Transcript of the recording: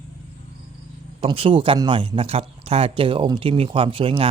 ต้องสู้กันหน่อยนะครับ ถ้าเจอองค์ที่มีความสวยงาม